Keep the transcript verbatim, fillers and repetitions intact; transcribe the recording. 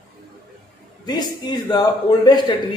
This is the oldest tree.